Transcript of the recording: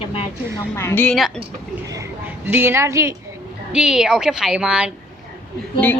จะมาชื่อน้องมา ดีนะ ดีนะที่เอาแค่ไผ่มา ดี